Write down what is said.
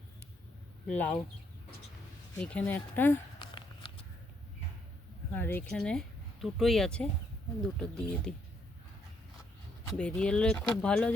লাউ এখানে একটা, আর এখানে দুটোই আছে, দুটো দিয়ে দিই। বেরিয়ে এলে খুব ভালো।